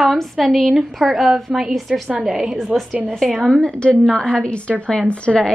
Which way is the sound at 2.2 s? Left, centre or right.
Centre.